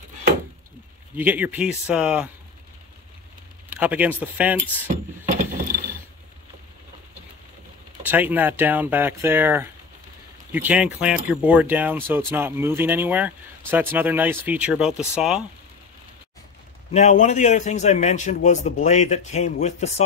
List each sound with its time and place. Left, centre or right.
1.1 s speech: centre
3.7 s speech: centre
4.8 s a sound: right
8.0 s speech: centre
16.9 s a man's voice: left